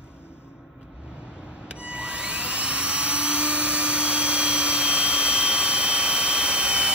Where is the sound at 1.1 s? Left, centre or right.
Right.